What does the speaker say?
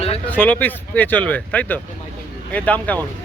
16 piece পেয়ে চলবে, তাই তো? এর দাম কেমন?